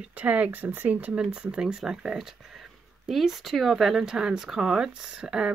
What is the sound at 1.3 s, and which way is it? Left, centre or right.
Speech, centre.